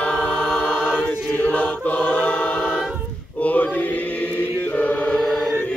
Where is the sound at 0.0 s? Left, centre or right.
Centre.